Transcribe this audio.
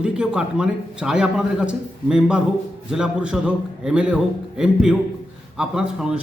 যদি কেউ কাটমানি চায় আপনাদের কাছে, মেম্বার হোক, জেলা পরিষদ হোক, এমএলএ হোক, এমপি হোক, আপনার সঙ্গে।